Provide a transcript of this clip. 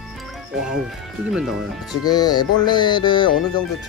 와우, 뜯으면 나와요. 지금 애벌레를 어느 정도.